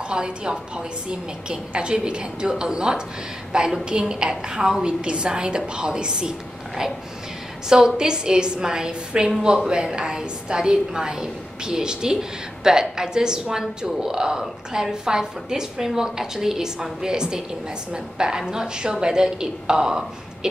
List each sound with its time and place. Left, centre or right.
0.1 s a woman's voice: centre
7.7 s a woman's voice: centre